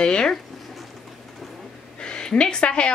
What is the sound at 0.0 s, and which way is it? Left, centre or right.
Speech, centre.